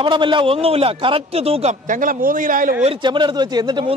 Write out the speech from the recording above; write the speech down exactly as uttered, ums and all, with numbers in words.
കപടമില്ല, ഒന്നുമില്ല, കറക്റ്റ് തൂക്കം. ചെങ്കലം മൂന്ന് കിലോ ആയാലും ഒരു ചെമടെടുത്ത് വെച്ച് എന്നിട്ട് മൂന്ന്.